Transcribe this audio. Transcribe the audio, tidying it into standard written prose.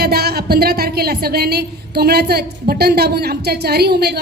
10-15 तारखेला सगळ्यांनी कमळाचं बटन दाबून आमच्या चारही उमेदवार.